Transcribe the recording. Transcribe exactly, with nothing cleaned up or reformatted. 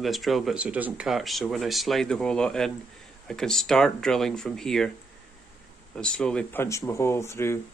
This drill bit so it doesn't catch, so when I slide the whole lot in, I can start drilling from here and slowly punch my hole through.